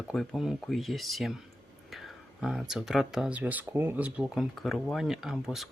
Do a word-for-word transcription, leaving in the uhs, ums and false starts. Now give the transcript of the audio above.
Такою помилкою є сім. Це втрата зв'язку з блоком керування або з.